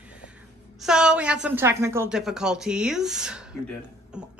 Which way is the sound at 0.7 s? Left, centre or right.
Centre.